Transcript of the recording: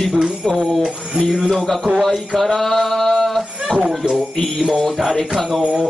自分を見るのが怖いから、今宵も誰かの。